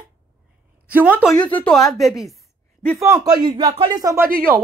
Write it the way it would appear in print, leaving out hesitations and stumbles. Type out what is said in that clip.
She want to use you to have babies. Before uncle you are calling somebody your.